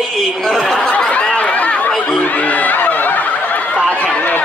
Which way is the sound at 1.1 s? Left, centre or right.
Left.